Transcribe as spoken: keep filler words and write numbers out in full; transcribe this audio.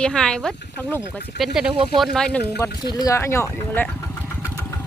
สียหายเบิดทั้งหลุมก็สิเป็นแต่ในหัวโพ้นน้อยหนึ่งบอนที่เรือเหาะอยู่แหละ